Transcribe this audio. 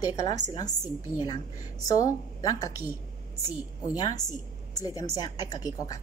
第个人是咱身边的人，所以咱家己是有影是这个点声爱家己顾家。